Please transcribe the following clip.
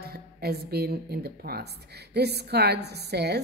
Has been in the past. This card says.